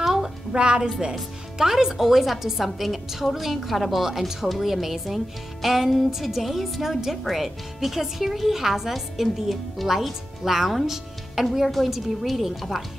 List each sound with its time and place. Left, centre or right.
0.5 s a woman's voice: right
1.6 s a woman's voice: centre
2.0 s a woman's voice: centre